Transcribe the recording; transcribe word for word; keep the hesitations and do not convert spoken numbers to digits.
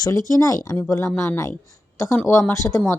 আসলে কি নাই? আমি বললাম না নাই। তখন ও আমার সাথে মজা।